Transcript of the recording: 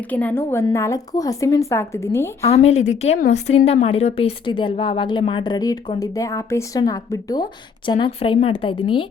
ಇದಕ್ಕೆ ನಾನು ಒಂದು 4 ಹಸಿಮೆಣಸು ಹಾಕ್ತಿದ್ದೀನಿ. ಆಮೇಲೆ ಇದಕ್ಕೆ ಮೊಸರಿಂದ ಮಾಡಿರೋ ಪೇಸ್ಟ್ ಇದೆ ಅಲ್ವಾ, ಆವಾಗಲೇ ಮಾಡಿ ರೆಡಿ ಇಟ್ಕೊಂಡಿದ್ದೆ, ಆ ಪೇಸ್ಟನ್ನು ಹಾಕ್ಬಿಟ್ಟು ಚೆನ್ನಾಗಿ ಫ್ರೈ ಮಾಡ್ತಾ ಇದ್ದೀನಿ.